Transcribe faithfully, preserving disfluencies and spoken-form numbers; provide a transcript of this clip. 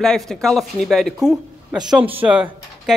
Blijft een kalfje niet bij de koe, maar soms uh,